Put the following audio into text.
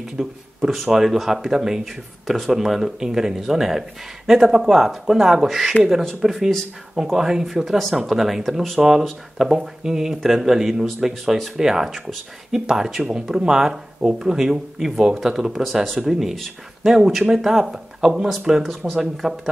Líquido para o sólido rapidamente, transformando em granizo ou neve. Na etapa 4, quando a água chega na superfície, ocorre a infiltração, quando ela entra nos solos, tá bom? E entrando ali nos lençóis freáticos. E parte vão para o mar ou para o rio e volta todo o processo do início. Na última etapa, algumas plantas conseguem captar